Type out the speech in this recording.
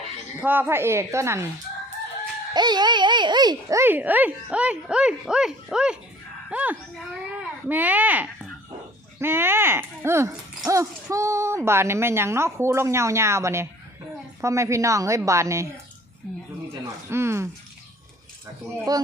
พ่อพระเอกตัวนั้น เอ้ย เอ้ย เอ้ย เอ้ย เอ้ย เอ้ย เอ้ย เอ้ย เอ้ย เอ้ย เออ แม่ แม่ เออ เออ ฮู้ บาดนี้แม่นหยังเนาะ คูลงยาวๆ บาดนี้ พ่อแม่พี่น้องเอ้ย บาดนี้ มีแต่หน่อย การ์ตูน